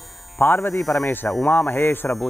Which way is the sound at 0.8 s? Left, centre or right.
Centre.